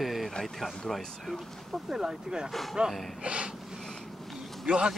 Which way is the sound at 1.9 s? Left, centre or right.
Centre.